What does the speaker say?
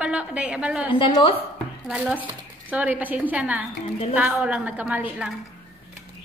Day Abalos. Andalos? Abalos. Sorry, pasensya na. Andalos. Tao lang, nagkamali lang.